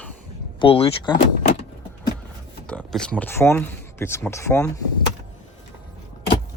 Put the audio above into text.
Поличка. Так, під смартфон, під смартфон.